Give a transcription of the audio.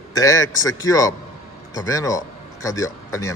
Tex aqui, ó. Tá vendo, ó? Cadê, ó? A linha.